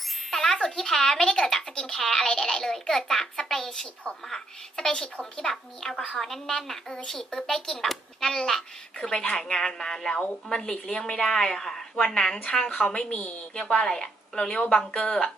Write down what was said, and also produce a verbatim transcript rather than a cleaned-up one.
แต่ล่าสุดที่แพ้ไม่ได้เกิดจากสกินแคร์อะไรใดๆเลย เกิดจากสเปรย์ฉีดผมอะค่ะ สเปรย์ฉีดผมที่แบบมีแอลกอฮอล์แน่นๆน่ะ เออฉีดปุ๊บได้กลิ่นแบบนั่นแหละ คือไปถ่ายงานมาแล้วมันหลีกเลี่ยงไม่ได้อะค่ะ วันนั้นช่างเขาไม่มีเรียกว่าอะไรอะเราเรียกว่าบังเกอร์อะ